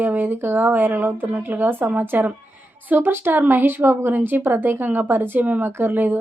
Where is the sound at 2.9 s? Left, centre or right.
Right.